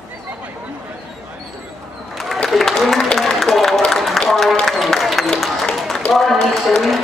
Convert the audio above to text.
To 3:24 in 5 minutes, please. Following Serene.